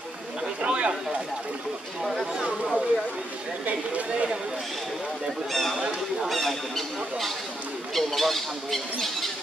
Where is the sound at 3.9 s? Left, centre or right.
Right.